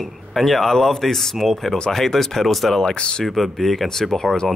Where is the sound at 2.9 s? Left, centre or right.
Left.